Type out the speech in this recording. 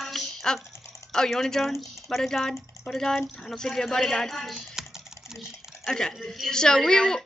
Oh, you wanna join? Butter God? Butter God? I don't think you're Butter God. Okay, so we